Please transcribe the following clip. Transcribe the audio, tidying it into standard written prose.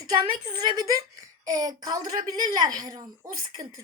Tükenmek üzere bir de kaldırabilirler her an. O sıkıntı.